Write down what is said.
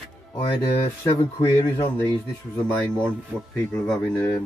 I had 7 queries on these. This was the main one, what people are having